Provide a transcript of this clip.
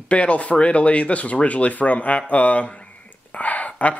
Battle for Italy. This was originally from